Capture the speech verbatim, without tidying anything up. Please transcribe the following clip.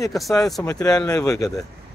Касаются материальной выгоды.